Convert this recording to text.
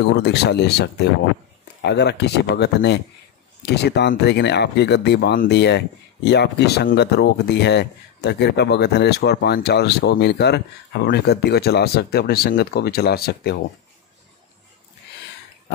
गुरु दीक्षा ले सकते हो। अगर किसी भगत ने, किसी तांत्रिक ने आपकी गद्दी बांध दी है या आपकी संगत रोक दी है, तो कृपया भगत नरेश को और पांचाल को मिलकर आप अपनी गद्दी को चला सकते हो, अपनी संगत को भी चला सकते हो।